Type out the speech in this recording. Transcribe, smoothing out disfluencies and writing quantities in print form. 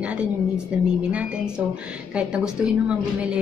Natin, yung needs ng baby natin. So, kahit na gustuhin mo man bumili,